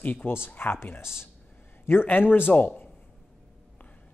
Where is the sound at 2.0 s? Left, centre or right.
Left.